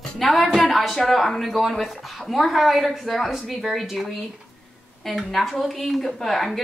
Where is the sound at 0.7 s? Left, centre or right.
Centre.